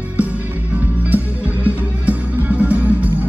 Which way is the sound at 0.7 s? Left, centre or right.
Right.